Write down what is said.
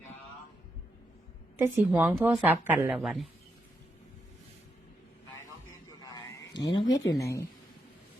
แต่สิหวงโทรศัพท์กันแล้ววันนี้ ไหนน้องเพชรอยู่ไหน ไหนน้องเพชรอยู่ไหน